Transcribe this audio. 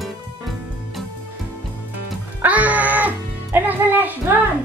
Ah! Another lash gone.